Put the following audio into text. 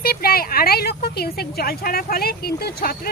প্রায় 2.5 লক্ষ কিউসেক জল ছাড়ার ফলে কিন্তু ছত্র।